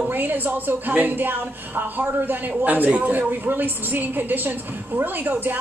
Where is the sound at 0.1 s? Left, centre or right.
Right.